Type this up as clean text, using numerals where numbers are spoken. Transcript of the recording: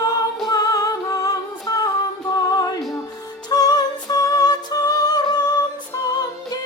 영광 항상 돌려 천사처럼.